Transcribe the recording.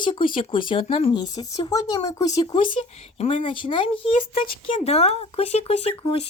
Кусі-кусі-кусі, от нам місяць. Сьогодні ми кусі-кусі, і ми починаємо їсточки, да, кусі-кусі-кусі.